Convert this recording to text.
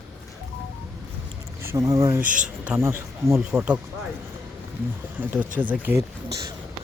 সোনাগাজী থানার মূল ফটক, এটা হচ্ছে যে গেট।